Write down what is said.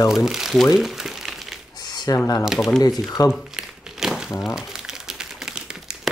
Đầu đến cuối xem là nó có vấn đề gì không. Đó.